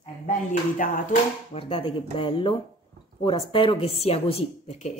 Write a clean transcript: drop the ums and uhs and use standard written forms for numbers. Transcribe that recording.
È ben lievitato, guardate che bello. Ora spero che sia così, perché